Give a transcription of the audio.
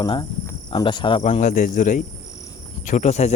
না, আমরা সারা বাংলাদেশ জুড়েই ছোট সাইজের।